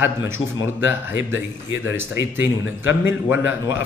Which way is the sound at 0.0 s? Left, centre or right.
Centre.